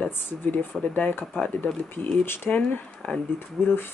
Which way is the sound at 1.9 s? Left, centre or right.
Left.